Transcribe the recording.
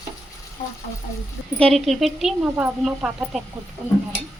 గరిటెలు పెట్టి మా బాబు మా పాప తెగ కొట్టుకుంటున్నారు.